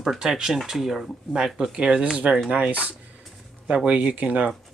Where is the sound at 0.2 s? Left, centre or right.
Centre.